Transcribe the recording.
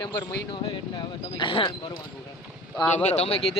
September મહિનો છે એટલે હવે તમે કીધું એમ કરવાનું છે. કેમ કે તમે કીધું.